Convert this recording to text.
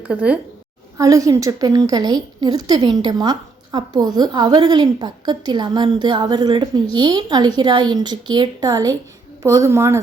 அழுகின்ற பெண்களை நிறுத்த வேண்டுமா? அப்போது அவர்களின் பக்கத்தில் அமர்ந்து அவர்களிடம் ஏன் அழுகிறாய் என்று கேட்டாலே போதுமானது.